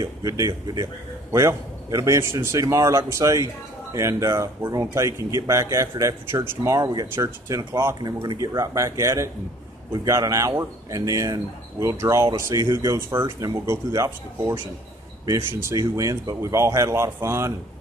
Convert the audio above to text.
Good deal, good deal. Well, it'll be interesting to see tomorrow, like we say, and we're going to take and get back after it after church tomorrow. We got church at 10 o'clock, and then we're going to get right back at it. And we've got an hour, and then we'll draw to see who goes first, and then we'll go through the obstacle course and be interesting to see who wins. But we've all had a lot of fun. And